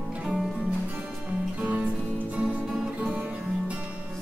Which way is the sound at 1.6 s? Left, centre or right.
Right.